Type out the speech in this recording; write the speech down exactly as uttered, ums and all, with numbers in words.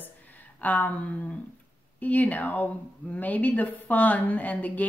Um, you know, maybe the fun and the game.